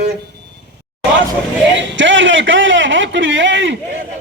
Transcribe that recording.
தேர்தல் கால வாக்குறுதியை.